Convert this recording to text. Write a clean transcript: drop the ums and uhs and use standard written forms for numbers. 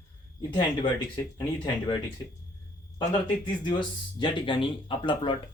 इथे अँटीबायोटिक्स आहे आणि इथे अँटीबायोटिक्स आहे. 15 ते 30 दिवस ज्या ठिकाणी आपला प्लॉट.